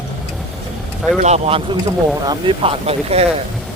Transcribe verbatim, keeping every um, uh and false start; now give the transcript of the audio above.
ใช้เวลาประมาณครึ่งชั่วโมงนะครับ นี่ผ่านไปแค่